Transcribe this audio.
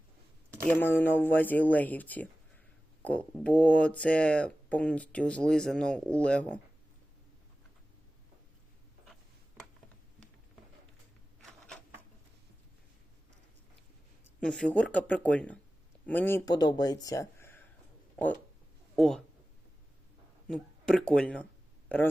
Я маю на увазі легівці, бо це повністю злизано у Лего. Ну, фігурка прикольна. Мені подобається. О! Ну, прикольно.